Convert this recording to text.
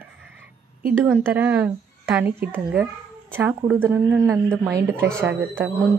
ಇದು ಒಂಥರ ಟಾನಿಕ್ ಇದ್ದಂಗೆ. ಚಹಾ ಕುಡಿದ್ರೇ ನಂದು ಮೈಂಡ್ ಫ್ರೆಶ್ ಆಗುತ್ತೆ. ಮುಂದೆ.